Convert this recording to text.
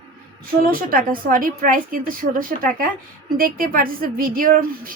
1600 টাকা, sorry, price কিন্তু 1600 টাকা। দেখতে পাচ্ছ ভিডিওর।